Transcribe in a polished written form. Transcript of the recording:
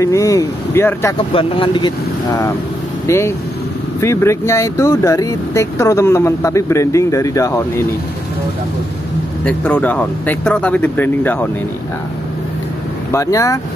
Ini biar cakep gantengan dikit. Nah, ini V-brake-nya itu dari Tektro teman-teman, tapi branding dari Dahon ini. Tektro Dahon, Tektro tapi di branding Dahon ini. Nah, bannya